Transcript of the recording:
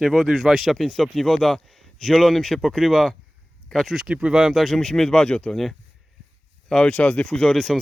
Wody, już 25 stopni woda, zielonym się pokryła, kaczuszki pływają, także musimy dbać o to, nie? Cały czas dyfuzory są.